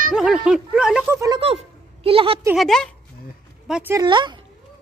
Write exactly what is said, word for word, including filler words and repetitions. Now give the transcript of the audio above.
لا لا لا، أنا كوف أنا كوف كلا هاتي هذا باتر لا.